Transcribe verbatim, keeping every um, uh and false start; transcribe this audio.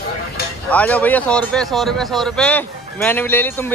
आ जाओ भैया, सौ रुपये सौ रुपये सौ रुपये, मैंने भी ले ली, तुम।